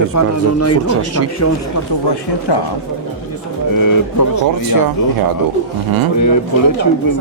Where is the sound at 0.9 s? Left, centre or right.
Right.